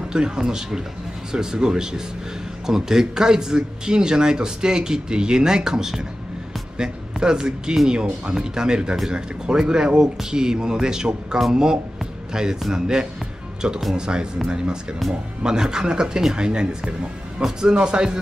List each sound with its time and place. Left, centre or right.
0.1 s speech: centre